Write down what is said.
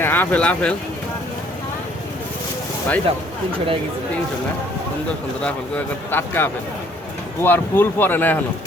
Apple apple ভাই দাম 300 টাকা কেজি। 300 না? সুন্দর সুন্দর আপেল, একবার টাটকা আপেল, গোয়ার ফুল পরে না এখনো।